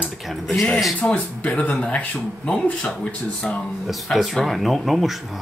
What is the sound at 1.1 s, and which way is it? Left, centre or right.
Speech, left.